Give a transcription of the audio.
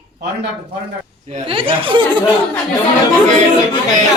Foreign doctor, foreign doctor.